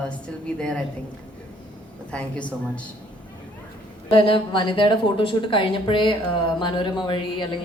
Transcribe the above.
Still be there, I think. Thank you so much. തന്നെ വനിതയുടെ photoshoot കഴിഞ്ഞപ്പോഴേ Manorama വഴി അല്ലെങ്കിൽ.